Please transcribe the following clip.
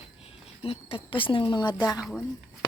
Nagtagpas ng mga dahon.